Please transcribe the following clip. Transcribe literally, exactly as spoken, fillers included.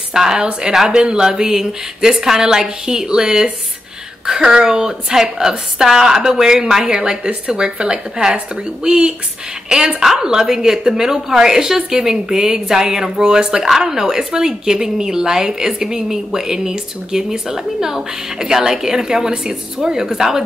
Styles, and I've been loving this kind of like heatless curl type of style. I've been wearing my hair like this to work for like the past three weeks and I'm loving it. The middle part is just giving big Diana Ross. Like, I don't know, it's really giving me life. It's giving me what it needs to give me. So let me know if y'all like it and if y'all want to see a tutorial, because I would